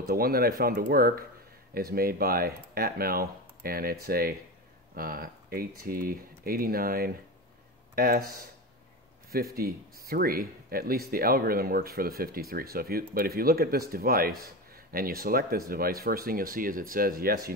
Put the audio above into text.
The one that I found to work is made by Atmel, and it's a AT89S53. At least the algorithm works for the 53. So if you look at this device and you select this device, first thing you'll see is it says yes, you